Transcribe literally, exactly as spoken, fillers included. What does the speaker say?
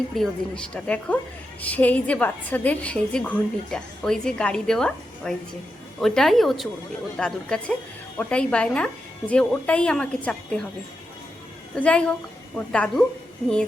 প্রিয় জিনিসটা দেখো, সেই যে বাচ্চাদের সেই যে ঘূর্ণিটা, ওই যে গাড়ি দেওয়া, ওই যে ওটাই ও চড়বে। ওর দাদুর কাছে ওটাই বায়না যে ওটাই আমাকে চাপতে হবে। তো যাই হোক, ওর দাদু নিয়ে।